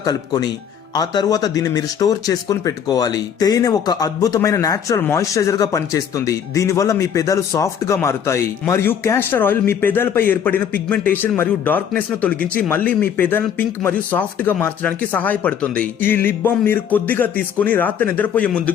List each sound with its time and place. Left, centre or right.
0.0 s speech: centre